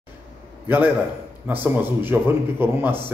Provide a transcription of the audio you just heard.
Galera, Nação Azul, Giovanni Piccolomo.